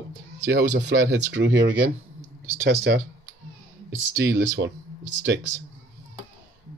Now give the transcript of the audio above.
See how it's a flathead screw here again? Just test that. It's steel, this one. It sticks.